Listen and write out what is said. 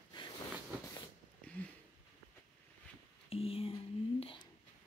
And.